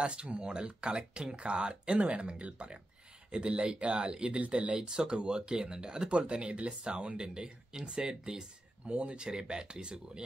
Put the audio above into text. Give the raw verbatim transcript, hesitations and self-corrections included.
Last model collecting car എന്ന് വേണമെങ്കിൽ പറയാം. ഇതിൽ ലൈ ഇതിലത്തെ ലൈറ്റ്സ് ഒക്കെ വർക്ക് ചെയ്യുന്നുണ്ട്. അതുപോലെ തന്നെ ഇതിലെ സൗണ്ടിന്റെ ഇൻസൈഡ് these മൂന്ന് ചെറിയ ബാറ്ററീസ് കൂടി.